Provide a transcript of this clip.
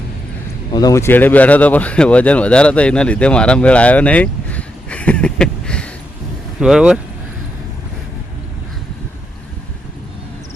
હું છેડે બેઠો હતો, પણ વજન વધારે હતો, એના લીધે મારા મેળ આવ્યો નહીં. બરોબર.